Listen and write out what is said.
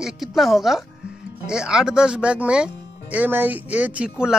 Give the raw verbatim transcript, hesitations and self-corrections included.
ये कितना होगा? ये आठ दस बैग में ये मैं ये चीकू।